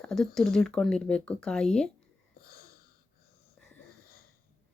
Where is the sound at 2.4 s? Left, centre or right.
Left.